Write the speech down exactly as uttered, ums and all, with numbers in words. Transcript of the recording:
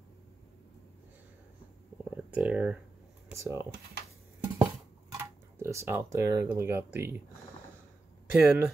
Right there. So this out there. Then we got the pin.